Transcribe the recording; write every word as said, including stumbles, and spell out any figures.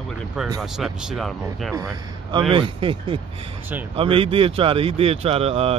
Would have been perfect if I slapped the shit out of him on camera, right? I mean, I'm saying, I mean, he did try to, he did try to uh,